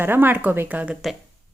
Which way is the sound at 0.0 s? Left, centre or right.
Right.